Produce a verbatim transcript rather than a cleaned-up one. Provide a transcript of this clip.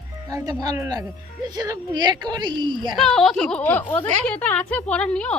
তাহলে তো ভালো লাগে। সেটা একেবারে ইয়া। তা ও- ও- ওদের কি এটা আছে পড়ার নিয়ম?